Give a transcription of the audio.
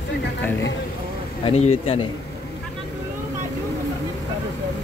Nah, ini unitnya nih.